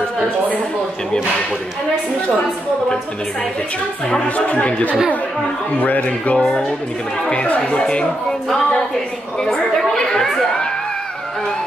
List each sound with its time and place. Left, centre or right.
4.5 s a woman's voice: left
9.4 s a woman's voice: centre